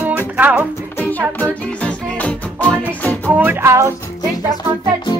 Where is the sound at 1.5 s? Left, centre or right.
Centre.